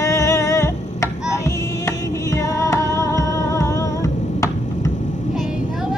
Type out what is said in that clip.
ʻAihia.